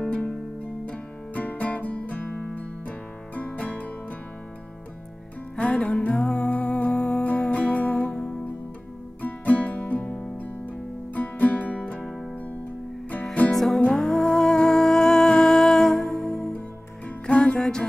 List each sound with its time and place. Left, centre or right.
0.0 s music: centre
5.6 s music: centre
13.2 s music: centre
13.5 s music: centre
13.7 s music: centre
17.3 s music: centre